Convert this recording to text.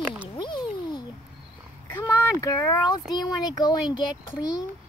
Wee! Come on, girls. Do you want to go and get clean?